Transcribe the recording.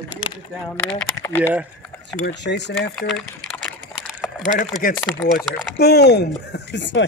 It down there. Yeah. She went chasing after it, right up against the boards. Boom! It's like.